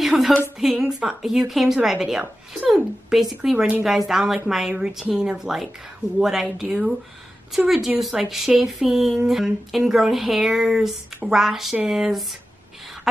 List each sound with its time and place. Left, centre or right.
0.0 s a sound: centre
0.6 s a woman's voice: centre
6.4 s speech: centre
7.5 s a woman's voice: centre